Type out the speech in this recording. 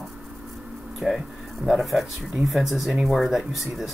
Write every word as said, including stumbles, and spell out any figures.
Okay, and that affects your defenses anywhere that you see this.